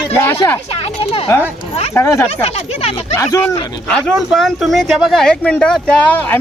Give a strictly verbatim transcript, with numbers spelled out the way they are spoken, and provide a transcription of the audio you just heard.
या अशा हा? सगळ्या झटका. अजून अजून पण तुम्ही ते बघा, एक मिनिट त्या.